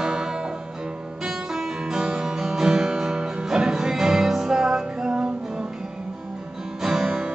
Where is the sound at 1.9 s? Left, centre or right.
Centre.